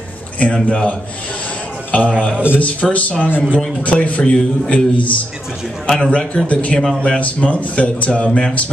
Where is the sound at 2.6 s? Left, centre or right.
Left.